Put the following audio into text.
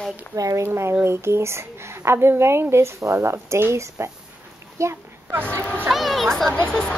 Wearing my leggings. I've been wearing this for a lot of days, but yeah. Hey, so this is